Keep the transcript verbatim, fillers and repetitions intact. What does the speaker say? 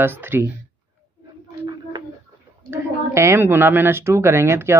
Plus three. M Guna minus two करेंगे तो क्या।